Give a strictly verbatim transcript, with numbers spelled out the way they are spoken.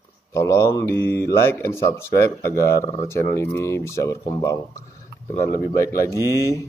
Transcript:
Tolong di like and subscribe agar channel ini bisa berkembang dengan lebih baik lagi.